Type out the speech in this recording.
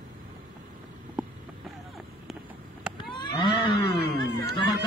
जबरदस्त।